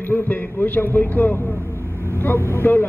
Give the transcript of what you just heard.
Lương thiện của San Francisco. Có đôi.